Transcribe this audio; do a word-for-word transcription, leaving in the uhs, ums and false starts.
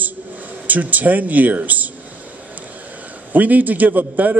To ten years. We need to give a better